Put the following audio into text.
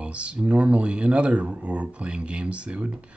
Normally, in other role-playing games, they would